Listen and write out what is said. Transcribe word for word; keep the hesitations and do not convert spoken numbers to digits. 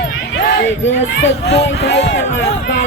นี่คือศึกมวยไทยตลาดวา